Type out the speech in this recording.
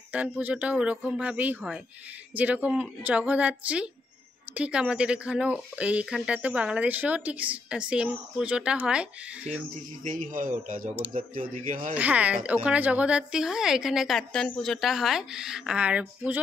কাত্যায়ন পুজোটাও ওরকমভাবেই হয়, যেরকম জগদ্ধাত্রী, ঠিক আমাদের এখানেও এইখানটাতে বাংলাদেশেও ঠিক সেম পুজোটা হয়। সেম তিথিতেই হয় ওটা, জগদ্ধাত্রী ওদিকে হয়, হ্যাঁ, ওখানে জগদ্ধাত্রী হয়, এখানে কাত্যায়ন পুজোটা হয়। আর পুজো।